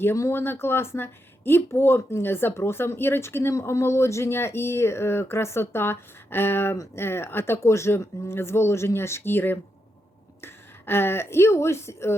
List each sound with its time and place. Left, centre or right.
0.0 s speech: left